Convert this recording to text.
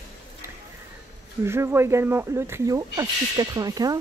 Je vois également le trio à 6,95.